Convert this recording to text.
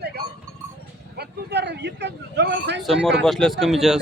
समोर बसल्यास कमी जास्त.